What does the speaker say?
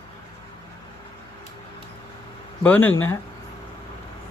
เบอร์1นะฮะ